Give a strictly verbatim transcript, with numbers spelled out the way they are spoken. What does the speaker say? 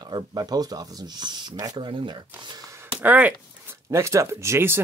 or my post office and smack her on in there. All right. Next up, Jason.